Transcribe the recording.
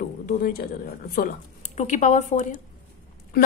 2 2 2 4 4 16, 2 की पावर 4 है।